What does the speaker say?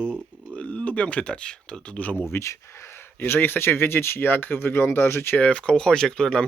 Lubią czytać, to dużo mówić. Jeżeli chcecie wiedzieć, jak wygląda życie w kołchozie, które nam